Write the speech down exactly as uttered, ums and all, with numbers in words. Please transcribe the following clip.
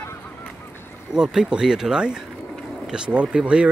A lot of people here today. Just a lot of people here.